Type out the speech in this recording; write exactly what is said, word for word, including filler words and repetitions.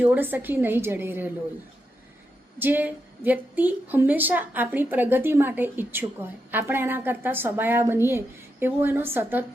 જોડ સખી નહીં જડે રે લોલ. જે વ્યક્તિ હંમેશા આપણી પ્રગતિ માટે ઈચ્છુક હોય, આપણે એના કરતાં સવાયા બનીએ એવો એનો સતત.